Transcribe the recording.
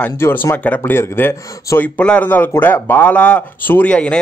5 வருஷமாக கிடப்பிலே இருக்குது. ஸோ இப்போல்லாம் இருந்தாலும் கூட பாலா சூர்யா இணைய.